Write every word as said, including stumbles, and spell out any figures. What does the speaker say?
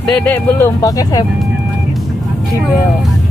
Dedek belum pakai safety belt.